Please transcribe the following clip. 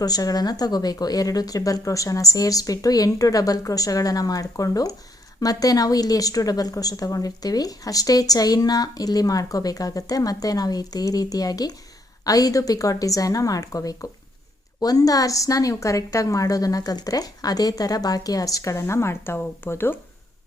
ಕ್ರೋಶಗಳನ್ನು ತಗೋಬೇಕು. ಎರಡು triple ಕ್ರೋಶನ ಸೇರಿಸ್ಬಿಟ್ಟು 8 double ಕ್ರೋಶಗಳನ್ನು ಮಾಡಿಕೊಂಡು ಮತ್ತೆ ನಾವು ಇಲ್ಲಿ ಎಷ್ಟು ಡಬಲ್ ಕ್ರೋಶ ತಗೊಂಡಿರ್ತೀವಿ ಅಷ್ಟೇ ಚೈನ್ನ ಇಲ್ಲಿ ಮಾಡ್ಕೋಬೇಕಾಗತ್ತೆ. ಮತ್ತು ನಾವು ಈ ರೀತಿಯಾಗಿ 5 ಪಿಕಾಟ್ ಡಿಸೈನ್ನ ಮಾಡ್ಕೋಬೇಕು. ಒಂದು ಆರ್ಚ್ನ ನೀವು ಕರೆಕ್ಟಾಗಿ ಮಾಡೋದನ್ನು ಕಲಿತ್ರೆ ಅದೇ ಥರ ಬಾಕಿ ಆರ್ಚ್ಗಳನ್ನು ಮಾಡ್ತಾ ಹೋಗ್ಬೋದು.